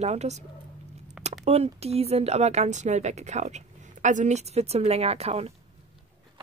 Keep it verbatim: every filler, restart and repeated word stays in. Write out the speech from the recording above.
Laut ist. Und die sind aber ganz schnell weggekaut. Also nichts für zum länger kauen.